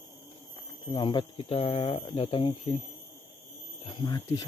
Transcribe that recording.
Terlambat kita datang ke sini. Udah mati.